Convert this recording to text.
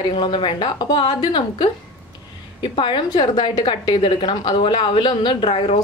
കാര്യങ്ങളൊന്നും വേണ്ട. അപ്പോൾ ആദ്യം നമുക്ക് ഈ പഴം ചെറുതായിട്ട് കട്ട് ചെയ്തെടുക്കണം. അതുപോലെ അവലൊന്ന് ഡ്രൈ റോസ്റ്റ്.